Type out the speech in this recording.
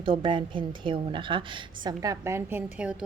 ตัวแบรนด์ Pentel นะคะสำหรับแบรนด์ Pentel ตัว